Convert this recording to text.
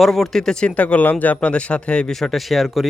পরবর্তীতে চিন্তা করলাম যে আপনাদের সাথে এই বিষয়টা শেয়ার করি।